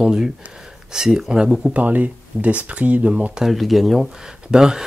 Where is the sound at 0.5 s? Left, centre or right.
Centre.